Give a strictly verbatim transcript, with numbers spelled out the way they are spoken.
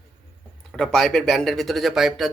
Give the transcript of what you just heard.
ওটা পাইপের ব্যান্ডের ভিতরে যে পাইপটা।